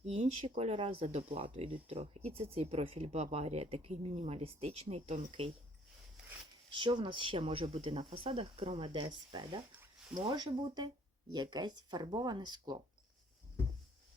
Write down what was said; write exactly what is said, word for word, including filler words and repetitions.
Інші кольори за доплату йдуть трохи. І це цей профіль Баварія, такий мінімалістичний, тонкий. Що в нас ще може бути на фасадах, крім Д С П? Да? Може бути якесь фарбоване скло.